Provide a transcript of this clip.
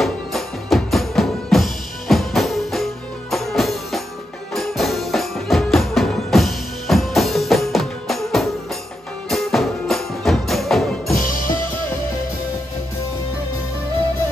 (no speech)